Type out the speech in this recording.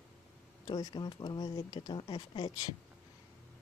तो इसका मैं फॉर्मूला लिख देता हूँ FH।